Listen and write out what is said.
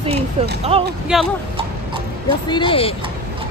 See some, oh, yellow. Y'all see that?